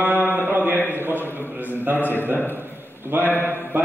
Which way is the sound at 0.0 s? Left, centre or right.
Right.